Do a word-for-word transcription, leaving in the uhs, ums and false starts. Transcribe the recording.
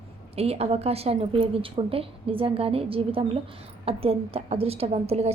ఈ అవకాశాన్ని ఉపయోగించుకుంటే నిజంగానే జీవితంలో అత్యంత అదృష్టవంతులుగా.